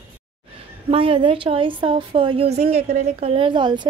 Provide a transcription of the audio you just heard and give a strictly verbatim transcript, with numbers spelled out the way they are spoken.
My other choice of uh, using acrylic colors also.